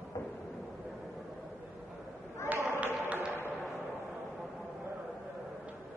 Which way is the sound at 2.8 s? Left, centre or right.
Right.